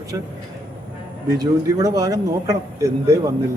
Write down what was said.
പക്ഷെ ബിജുവിന്റെയും കൂടെ ഭാഗം നോക്കണം, എന്തേ വന്നില്ല.